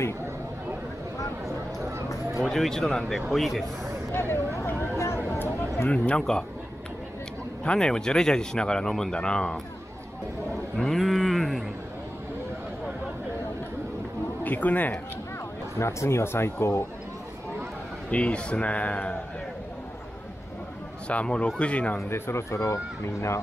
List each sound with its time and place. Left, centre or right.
2.4 s speech: centre
4.1 s speech: left
4.6 s a sound: left
5.9 s speech: centre
7.6 s speech: centre
10.8 s a sound: centre
14.4 s speech: left
15.8 s speech: left
18.1 s speech: centre
21.1 s speech: left
22.1 s speech: left